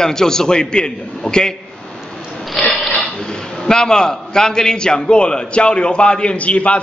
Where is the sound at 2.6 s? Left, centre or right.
Centre.